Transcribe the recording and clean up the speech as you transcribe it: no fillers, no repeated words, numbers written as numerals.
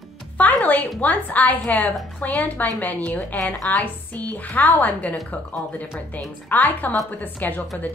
Finally, once I have planned my menu and I see how I'm gonna cook all the different things, I come up with a schedule for the